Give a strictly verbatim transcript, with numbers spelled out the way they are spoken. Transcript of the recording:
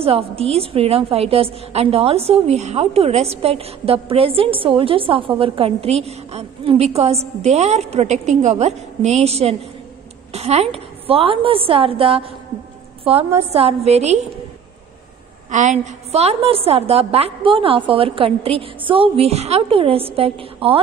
Of these freedom fighters, and also we have to respect the present soldiers of our country um, because they are protecting our nation. And farmers are the farmers are very and farmers are the backbone of our country, so we have to respect all.